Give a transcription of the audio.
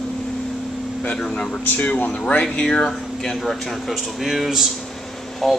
Bedroom number 2 on the right here. Again, direct intercoastal views. Hall.